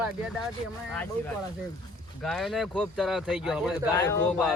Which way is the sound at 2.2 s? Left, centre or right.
Centre.